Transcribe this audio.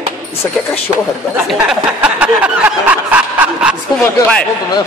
Isso aqui é cachorra, tá? Vai.